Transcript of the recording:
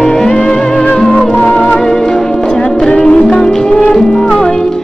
วมนจะตรึงกางเขนอ้อย